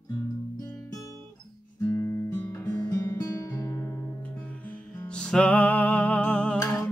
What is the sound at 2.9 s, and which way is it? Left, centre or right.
Music, left.